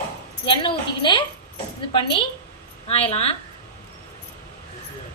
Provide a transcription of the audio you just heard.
எண்ணெய் ஊற்றிக்கின்னு இது பண்ணி ஆயலாம்.